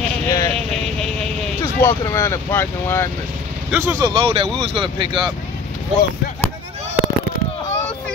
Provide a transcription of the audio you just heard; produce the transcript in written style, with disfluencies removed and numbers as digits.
Yeah. Just walking around the parking lot. This was a load that we was gonna pick up. Well, oh,